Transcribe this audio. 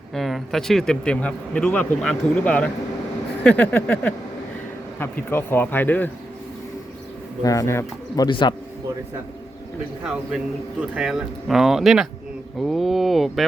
ถ้าชื่อเต็มๆครับ ไม่รู้ว่าผมอ่านถูกหรือเปล่านะ ถ้าผิดก็ขออภัยเด้อ นี่ครับ บริษัท บริษัทดึงเข้าเป็นตัวแทนละ อ๋อ นี่นะ โอ้แปล